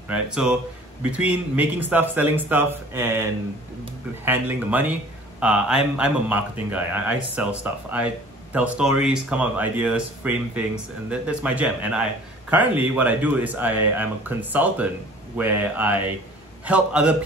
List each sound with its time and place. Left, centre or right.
0.1 s a man's voice: centre